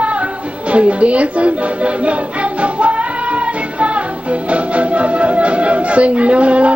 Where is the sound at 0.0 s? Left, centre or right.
Right.